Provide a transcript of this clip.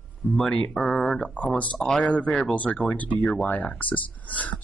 money earned, almost all your other variables are going to be your y-axis.